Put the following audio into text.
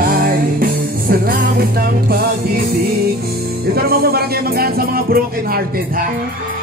Salamat ng pag-ibig. Ito naman po, Barangay Manggahan sa mga broken hearted, ha?